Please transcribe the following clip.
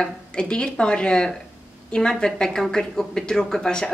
'n Dierbare iemand wat by kanker ook betrokke was, 'n